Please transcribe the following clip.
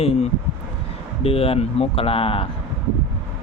1 เดือนมกรา